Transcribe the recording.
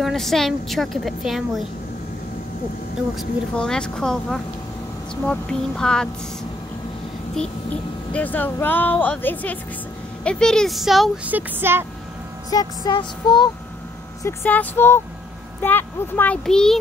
They're in the same cucurbit family. It looks beautiful. And that's clover. It's more bean pods. There's a row of if it is so successful that with my bean.